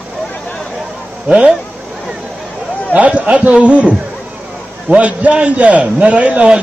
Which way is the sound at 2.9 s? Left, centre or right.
Right.